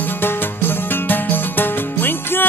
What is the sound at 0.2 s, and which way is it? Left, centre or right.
Music, left.